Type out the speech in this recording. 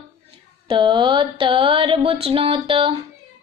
ત તરબૂચનો ત.